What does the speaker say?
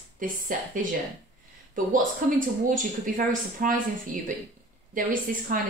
this set vision. But what's coming towards you could be very surprising for you, but there is this kind